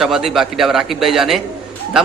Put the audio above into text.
আশাবাদী, বাকিটা রাকিব ভাই জানে। দাম।